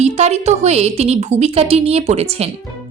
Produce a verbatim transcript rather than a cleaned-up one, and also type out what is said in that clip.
বিতাড়িত হয়ে তিনি ভূমিকাটি নিয়ে পড়েছেন।